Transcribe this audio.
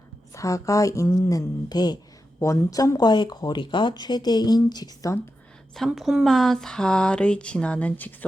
4가 있는데 원점과의 거리가 최대인 직선 3,4를 지나는 직선.